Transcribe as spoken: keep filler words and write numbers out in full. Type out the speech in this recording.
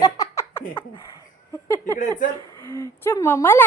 इकडे चल. चुम्मा मला.